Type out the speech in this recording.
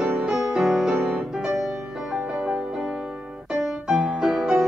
(no speech)